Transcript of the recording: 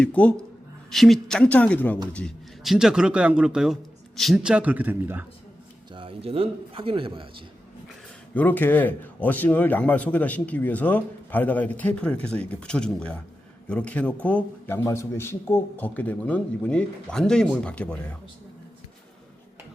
있고 힘이 짱짱하게 들어와 버리지. 진짜 그럴까요? 안 그럴까요? 진짜 그렇게 됩니다. 자, 이제는 확인을 해봐야지. 요렇게 earthing을 양말 속에다 신기 위해서 발에다가 이렇게 테이프를 이렇게 해서 이렇게 붙여주는 거야. 요렇게 해놓고 양말 속에 신고 걷게 되면은 이분이 완전히 몸이 바뀌어 버려요.